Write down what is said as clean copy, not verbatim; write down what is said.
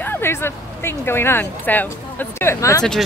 Oh, there's a thing going on, so let's do it, Mom. That's such a